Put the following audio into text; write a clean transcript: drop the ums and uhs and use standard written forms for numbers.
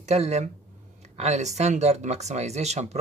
نتكلم عن ال standard maximization.